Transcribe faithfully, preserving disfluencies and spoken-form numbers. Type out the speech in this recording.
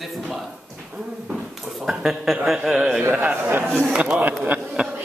Fumar. Por favor. Grazie.